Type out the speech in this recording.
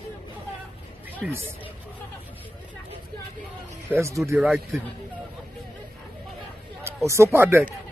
Please, let's do the right thing. OSOPADEC.